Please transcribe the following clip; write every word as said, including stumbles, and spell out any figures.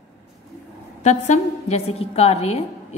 तत्सम जैसे कि कार्य।